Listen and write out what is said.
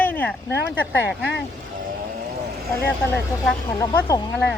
เนี่ย เนื้อมันจะแตกง่าย เขาเรียกก็เลยคึกรักเหมือนหลวงพ่อสงฆ์อะไร